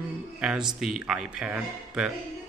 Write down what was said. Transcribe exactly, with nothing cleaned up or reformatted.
As the iPad, but.